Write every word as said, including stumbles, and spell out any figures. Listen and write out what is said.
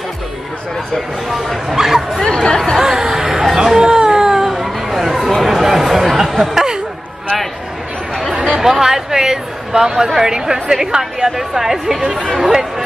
Separately, you just said it separately. Wahaj, his bum was hurting from sitting on the other side, so he just switched.